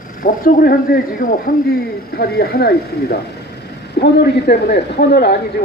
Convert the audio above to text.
법적으로 현재 지금 환기탑이 하나 있습니다. 터널이기 때문에 터널 안이 지금.